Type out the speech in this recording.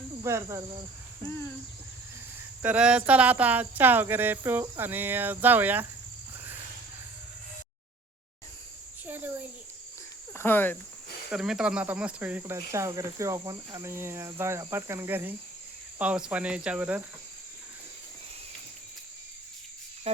बर बर बर. तर चला आता चहा वगैरे पिऊ आणि जाऊया. शर्वरी. होय, तर मित्रांनो, आता मस्त इकडं चहा वगैरे पिऊ आपण आणि जाऊया पटकन घरी पाऊस पाणी यायच्या अगोदर.